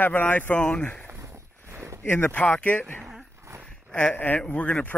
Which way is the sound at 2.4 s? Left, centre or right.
Centre.